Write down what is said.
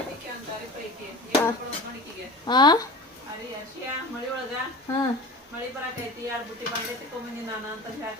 ಹಾಂ. ಮಳಿ ಒಳಗ. ಹಾಂ. ಮಳಿ ಬರಾಕೈತಿ, ಎರಡು ಬುಟ್ಟಿ ಬಂಡೆ ತಿಕ್ಕೊಂಬಂದಿ ನಾನು ಅಂತ.